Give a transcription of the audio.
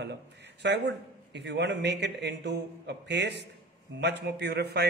So I would, if you want to make it into a paste, much more purified.